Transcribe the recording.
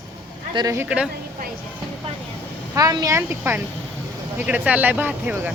तर इकडं हा मी आणते पाणी. इकडे चाललाय भात आहे बघा.